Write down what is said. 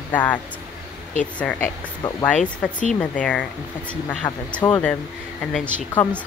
that it's her ex. But why is Fatima there and Fatima haven't told him? And then she comes